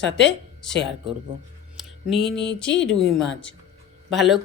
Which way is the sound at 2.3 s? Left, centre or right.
Left.